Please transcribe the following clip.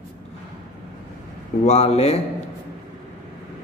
વાલે.